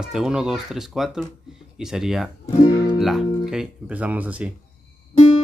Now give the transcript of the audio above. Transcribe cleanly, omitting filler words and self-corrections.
Este 1, 2, 3, 4 y sería La. Ok, empezamos así.